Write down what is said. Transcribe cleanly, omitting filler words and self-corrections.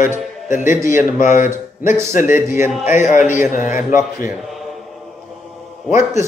The Lydian mode, Mixolydian, Aeolian, and Locrian. What the